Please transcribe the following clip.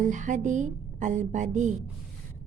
Al-Hadi, Al-Badi.